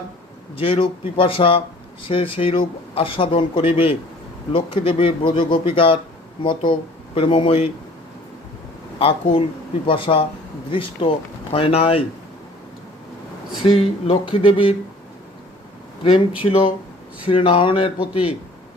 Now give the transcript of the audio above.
যেরূপ পিপাসা সে সেইরূপ আস্বাদন করিবে। লক্ষ্মীদেবীর ব্রজগোপিকার মতো প্রেমময়ী আকুল পিপাসা দৃষ্ট হয় নাই। শ্রী লক্ষ্মীদেবীর প্রেম ছিল শ্রীনারায়ণের প্রতি।